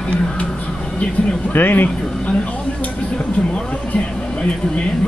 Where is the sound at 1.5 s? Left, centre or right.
Left.